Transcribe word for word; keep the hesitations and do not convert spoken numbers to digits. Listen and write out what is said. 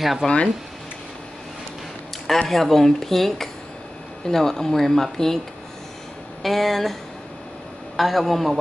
Have on. I have on pink. You know, I'm wearing my pink. And I have on my